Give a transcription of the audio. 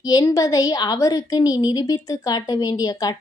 என்பதை அவருக்கு நீ நிரூபித்து காட்ட வேண்டிய.